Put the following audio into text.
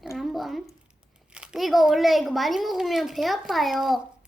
저는 한번. 이거 원래 이거 많이 먹으면 배 아파요.